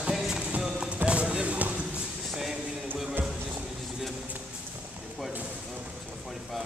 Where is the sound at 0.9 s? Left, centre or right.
Right.